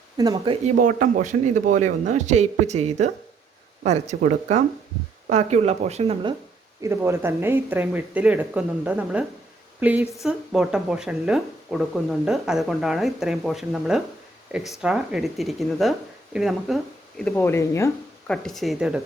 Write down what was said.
ഇനി നമുക്ക് ഈ ബോട്ടം പോർഷൻ ഇതുപോലെ ഒന്ന് ഷേപ്പ് ചെയ്ത് വരച്ച് കൊടുക്കാം. ബാക്കിയുള്ള പോർഷൻ നമ്മൾ ഇതുപോലെ തന്നെ ഇത്രയും വിഡ്ത്തിൽ എടുക്കുന്നുണ്ട്. നമ്മൾ പ്ലീറ്റ്സ് ബോട്ടം പോർഷനിൽ കൊടുക്കുന്നുണ്ട്. അതുകൊണ്ടാണ് ഇത്രയും പോർഷൻ നമ്മൾ എക്സ്ട്രാ എടുത്തിരിക്കുന്നത്. ഇനി നമുക്ക് ഇതുപോലെ ഇങ്ങ് കട്ട് ചെയ്തെടുക്കാം.